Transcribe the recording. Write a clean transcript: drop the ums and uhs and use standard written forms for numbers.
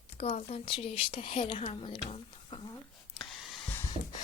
Golden Trio işte Harry, Hermione, Ron falan.